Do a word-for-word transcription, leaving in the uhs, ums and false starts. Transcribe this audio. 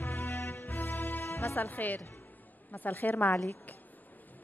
مساء الخير. مساء الخير معاليك.